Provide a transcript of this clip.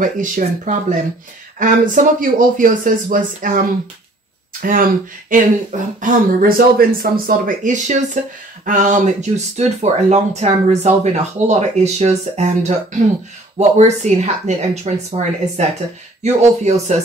Issue and problem. Some of you Ophiuchus was in resolving some sort of issues. You stood for a long time resolving a whole lot of issues, and what we're seeing happening and transpiring is that you Ophiuchus